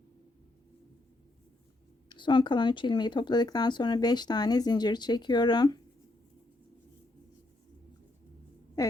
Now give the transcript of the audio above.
Son kalan 3 ilmeği topladıktan sonra 5 tane zincir çekiyorum. Evet.